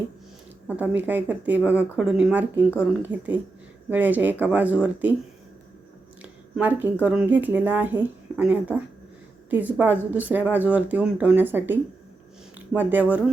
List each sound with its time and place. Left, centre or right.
0.8 s speech: centre
6.2 s a sound: centre
7.0 s speech: centre